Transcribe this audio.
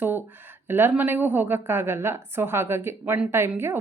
So ಎಲ್ಲರ ಮನೆಗೂ ಹೋಗೋಕ್ಕಾಗಲ್ಲ. ಸೊ ಹಾಗಾಗಿ ಒನ್ ಟೈಮ್ಗೆ.